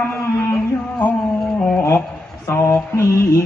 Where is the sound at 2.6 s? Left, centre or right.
Left.